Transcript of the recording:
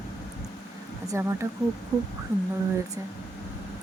আর জামাটা খুব খুব সুন্দর হয়েছে।